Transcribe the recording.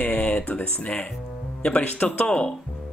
ですね、やっぱり人と